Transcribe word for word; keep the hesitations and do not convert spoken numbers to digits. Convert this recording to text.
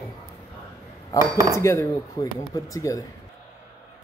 I'll put it together real quick. I'm gonna put it together.